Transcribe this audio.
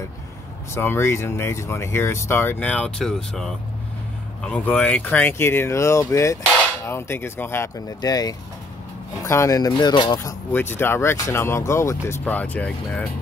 For some reason, they just want to hear it start now too. So I'm gonna go ahead and crank it in a little bit. I don't think it's gonna happen today. I'm kind of in the middle of which direction I'm gonna go with this project, man.